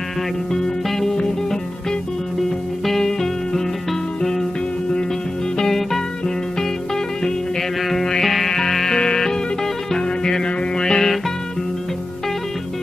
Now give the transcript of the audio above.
(no speech)